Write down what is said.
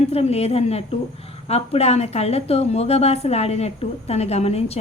లేదన్నట్టు అప్పుడు ఆమె కళ్ళతో మూగబాసలాడినట్టు తను గమనించాడు.